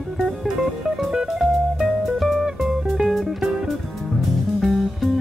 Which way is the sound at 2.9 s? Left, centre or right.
Centre.